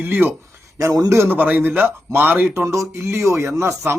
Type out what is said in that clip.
ഇല്ലയോ, ഞാൻ ഉണ്ട് എന്ന് പറയുന്നില്ല, മാറിയിട്ടുണ്ടോ ഇല്ലയോ എന്ന.